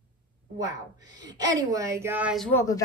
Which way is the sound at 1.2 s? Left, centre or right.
Centre.